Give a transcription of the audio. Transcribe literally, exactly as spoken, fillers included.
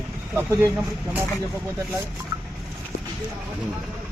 తప్పు చేసినప్పుడు క్షమాపణ చెప్పకపోతే ఎట్లా?